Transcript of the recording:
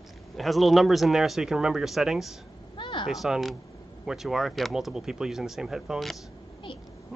It has little numbers in there so you can remember your settings based on what you are if you have multiple people using the same headphones. Neat.